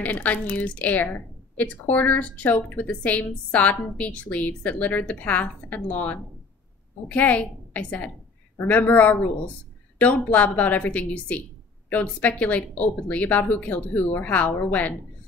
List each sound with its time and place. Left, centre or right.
0.0 s a woman's voice: left